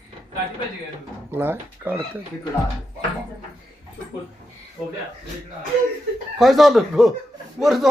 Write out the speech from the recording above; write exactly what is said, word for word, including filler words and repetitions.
काठी पाहिजे काय? नाही काढते. इकडं. काय झालं गं? वर.